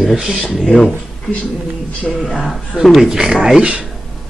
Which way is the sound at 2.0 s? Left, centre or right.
Centre.